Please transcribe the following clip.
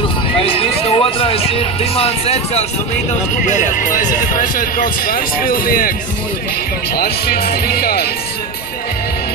Aiz Miška otrais ir Dimants Edgars no Mītavas Kumeļiem, un aiz viņa trešais brauc Ventspilnieks Aršīts Rihards.